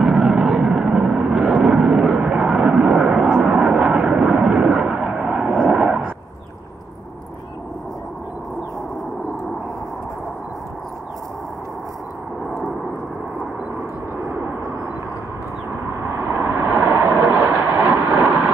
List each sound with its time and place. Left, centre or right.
0.0 s vehicle: centre
16.3 s vehicle: right